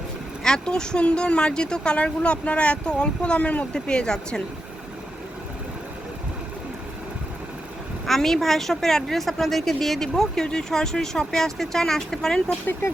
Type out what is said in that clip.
এত সুন্দর মার্জিত কালারগুলো আপনারা এত অল্প দামের মধ্যে পেয়ে যাচ্ছেন। আমি ভাইয়ের শপের অ্যাড্রেস আপনাদেরকে দিয়ে দিব, কেউ যদি সরাসরি শপে আসতে চান আসতে পারেন। প্রত্যেকটা।